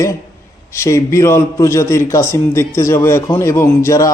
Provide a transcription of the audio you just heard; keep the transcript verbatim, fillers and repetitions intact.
সেই বিরল প্রজাতির কাসিম দেখতে যাব এখন, এবং যারা।